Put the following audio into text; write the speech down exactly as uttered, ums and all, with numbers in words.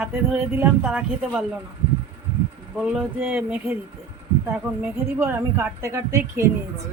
হাতে ধরে দিলাম, তারা খেতে পারলো না, বললো যে মেখে দিতে। তা এখন মেখে দিব, আর আমি কাটতে কাটতেই খেয়ে নিয়েছি।